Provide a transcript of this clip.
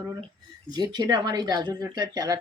যে ছেলে আমার এই রাজত্বটা চালাচ্ছে।